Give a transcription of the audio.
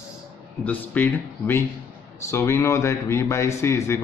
The speed v. So we know that V by C is equal.